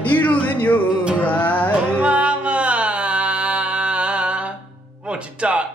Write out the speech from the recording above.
Needle in your eye. Mama, won't you talk?